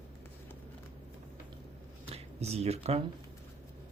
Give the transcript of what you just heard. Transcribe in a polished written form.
Зірка.